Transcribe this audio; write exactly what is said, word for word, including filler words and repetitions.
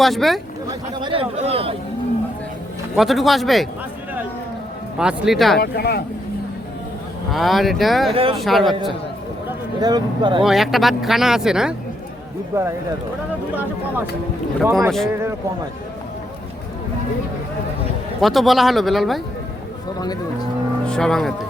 আসবে? কতটুকু আসবে? পাঁচ লিটার। আর এটা ষাঁড় বাচ্চা। ও, একটা বাদ খানা আছে না? ওটা কম আসে। কত বলা হলো বেলাল ভাই? সব ভাঙাতে।